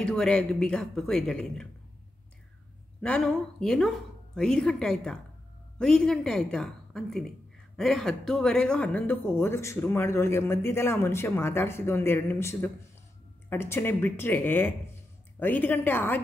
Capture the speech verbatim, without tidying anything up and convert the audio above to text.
ಐದೂವರೆ ಬೀಗ ಹಾಕಬೇಕು, ಎದ್ದೇಳಿ ಅಂದರು. ನಾನು ಏನು ಐದು ಗಂಟೆ ಆಯಿತಾ, ಐದು ಗಂಟೆ ಆಯಿತಾ ಅಂತೀನಿ. ಅಂದರೆ ಹತ್ತೂವರೆಗೋ ಹನ್ನೊಂದಕ್ಕೂ ಓದೋಕ್ಕೆ ಶುರು ಮಾಡಿದೊಳಗೆ ಮಧ್ಯದಲ್ಲಿ ಆ ಮನುಷ್ಯ ಮಾತಾಡಿಸಿದ ಒಂದೆರಡು ನಿಮಿಷದ ಅಡಚಣೆ ಬಿಟ್ಟರೆ ಐದು ಗಂಟೆ ಆಗಿ.